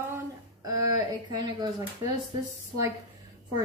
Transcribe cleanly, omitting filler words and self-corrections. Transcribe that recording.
It kind of goes like this. This is like for